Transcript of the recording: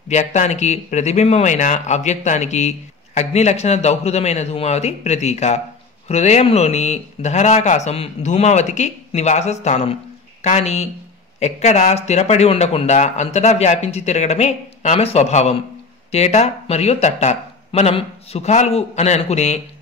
వ్యక్తానికి ప్రతిబింబమైన అవ్యక్తానికి అగ్ని లక్షణ దౌహృదమైన ధూమావతి ప్రతీక. హృదయంలోని దహరాకాశం ధూమావతికి నివాస స్థానం. కానీ ఎక్కడా స్థిరపడి ఉండకుండా అంతటా వ్యాపించి తిరగడమే ఆమె స్వభావం. చేట మరియు తట్ట మనం సుఖాలు అని అనుకునే.